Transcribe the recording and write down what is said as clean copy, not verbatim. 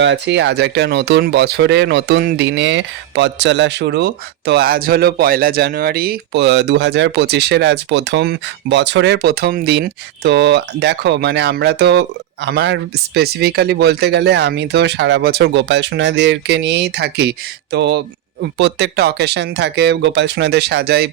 আছি। আজ একটা নতুন বছরে নতুন দিনে পথ চলা শুরু। তো আজ হলো 1 জানুয়ারি 2025-এর আজ প্রথম বছরের প্রথম দিন। তো দেখো, মানে আমরা তো, আমার স্পেসিফিক্যালি বলতে গেলে আমি তো সারা বছর গোপাল সোনাদেরকে নিয়েই থাকি। তো প্রত্যেকটা অকেশন থাকে গোপাল সোনাদের সাজাই।